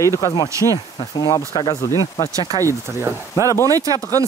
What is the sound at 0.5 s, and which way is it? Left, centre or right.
Speech, right.